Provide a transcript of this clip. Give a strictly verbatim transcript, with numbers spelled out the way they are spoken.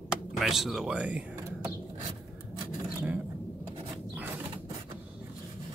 most of the way. Yeah.